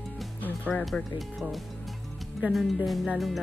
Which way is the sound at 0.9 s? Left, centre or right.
Centre.